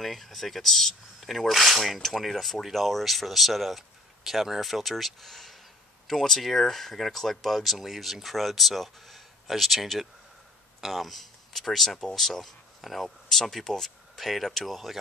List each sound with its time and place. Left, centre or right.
0.0 s speech: centre